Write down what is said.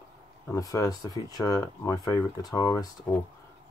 And the first to feature my favourite guitarist, or